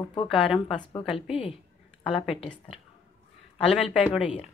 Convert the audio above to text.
ఉప్పు కారం పసుపు కలిపి అలా పెట్టేస్తారు. అల్లం వెల్లిపాయ కూడా వేయరు.